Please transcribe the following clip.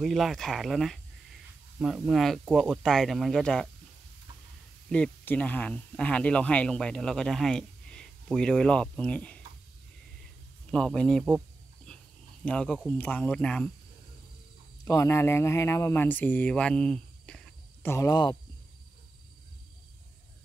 เฮ้ยรากขาดแล้วนะ เมื่อกลัวอดตายเนี่ยมันก็จะ รีบกินอาหารที่เราให้ลงไปเดี๋ยวเราก็จะให้ ปุ๋ยโดยรอบตรงนี้ รอบไปนี่ปุ๊บ แล้วเราก็คุมฟางรดน้ำ ก็หน้าแล้งก็ให้น้ำประมาณ4 วัน ต่อรอบ